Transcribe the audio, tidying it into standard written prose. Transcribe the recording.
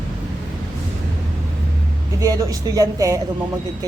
Idi adu estudyante, adu mangmangted.